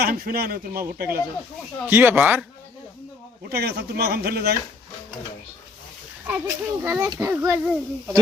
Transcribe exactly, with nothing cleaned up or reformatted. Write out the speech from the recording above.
আমি শুনে আনো তোর মা ভুট্টা গেলাছে। কি ব্যাপার? ভুট্টা গেলাছে, তোর মা খাম ধরলে যায়। এতক্ষণ গলা।